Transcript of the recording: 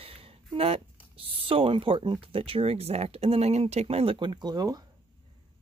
Not so important that you're exact. And then I'm going to take my liquid glue.